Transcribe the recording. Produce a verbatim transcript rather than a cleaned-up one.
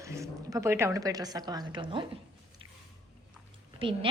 അപ്പോൾ പോയി ടൗണിൽ പോയി ഡ്രസ്സൊക്കെ വാങ്ങിയിട്ട് വന്നു. പിന്നെ.